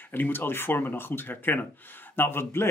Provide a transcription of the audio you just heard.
En die moet al die vormen dan goed herkennen. Nou, wat bleek.